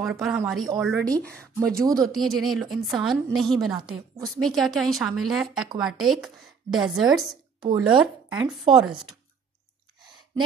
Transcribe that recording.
पर हमारी ऑलरेडी मौजूद होती हैं, जिन्हें इंसान नहीं बनाते। उसमें क्या क्या शामिल है? Aquatic, deserts, polar and forest.